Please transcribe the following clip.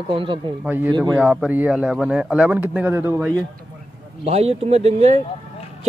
कौन सा फोन? भाई ये देखो यहाँ पर ये 11 है। 11 कितने का दे दोगे भाई ये? भाई ये तुम्हें देंगे।